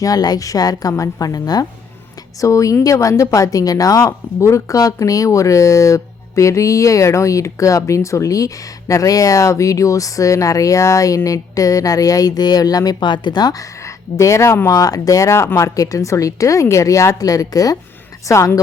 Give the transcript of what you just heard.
Like, share, comment பண்ணுங்கள். So இங்கே வந்து பார்த்திங்கன்னா புர்காக்குனே ஒரு பெரிய இடம் இருக்குது அப்படின்னு சொல்லி நிறையா வீடியோஸு, நிறையா நெட்டு, நிறையா இது எல்லாமே பார்த்து தான் தேரா மார்க்கெட்டுன்னு சொல்லிட்டு இங்கே ரியாத்தில் இருக்குது. ஸோ அங்கே.